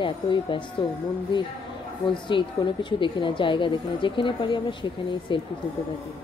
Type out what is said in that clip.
এতই ব্যস্ত, মন্দির মসজিদ কোনো কিছু দেখি না, জায়গা দেখি না, যেখানে পারি আমরা সেখানেই সেলফি তুলতে থাকি।